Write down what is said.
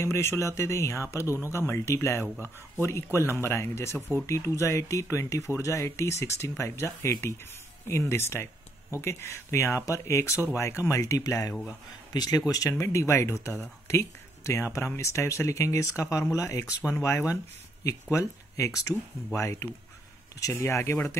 Ratio लाते थे, यहाँ पर दोनों का मल्टीप्लाई होगा और इक्वल नंबर आएंगे, जैसे 42 जा 80, 24 जा 80, 16 5 जा 80, in this type. Okay, तो यहाँ पर x और y का मल्टीप्लाई होगा, पिछले क्वेश्चन में डिवाइड होता था, ठीक। तो यहाँ पर हम इस टाइप से लिखेंगे इसका formula x1 y1 equal x2 y2। तो चलिए आगे बढ़ते हैं।